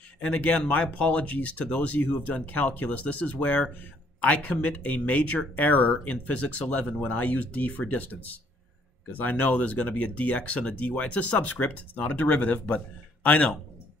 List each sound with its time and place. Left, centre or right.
0.2 s speech: left